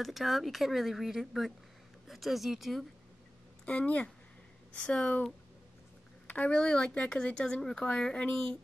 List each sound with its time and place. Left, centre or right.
0.0 s speech: centre
3.6 s speech: centre